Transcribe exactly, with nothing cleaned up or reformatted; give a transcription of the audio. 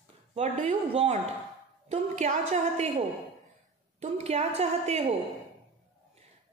What do you want? तुम क्या चाहते हो? तुम क्या चाहते हो?